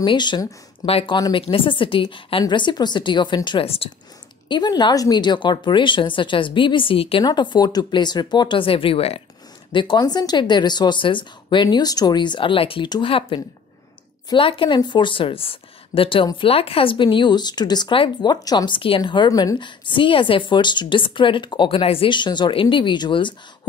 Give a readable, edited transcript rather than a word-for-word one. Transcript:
Information by economic necessity and reciprocity of interest. Even large media corporations such as BBC cannot afford to place reporters everywhere. They concentrate their resources where news stories are likely to happen. Flack and enforcers. The term flack has been used to describe what Chomsky and Herman see as efforts to discredit organizations or individuals who